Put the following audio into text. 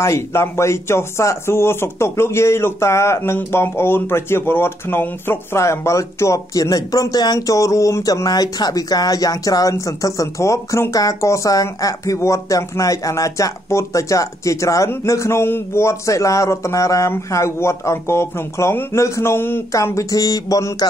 ដើម្បីចុះសាកសួរសុខទុក្ខលោកយាយលោកតានិងបងប្អូនប្រជាពលរដ្ឋក្នុងស្រុកស្រែអំបិលជាប់ជានិច្ច ព្រមទាំងចូលរួមចំណាយថវិកាយ៉ាងច្រើនសន្ធឹកសន្ធាប់ក្នុងការកសាងអភិវឌ្ឍទាំងផ្នែកអាណាចក្រពុទ្ធចក្រជាច្រើននៅក្នុងវត្តសិលារតនារាមហៅវត្តអង្គរភ្នំខ្លុង នៅក្នុងកម្មវិធីបុណ្យក